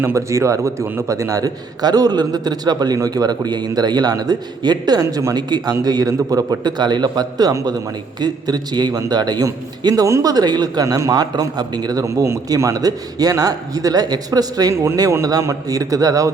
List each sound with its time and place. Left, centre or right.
0.0 s a man's voice: right
9.9 s a man's voice: right
10.8 s a man's voice: right
14.7 s a man's voice: right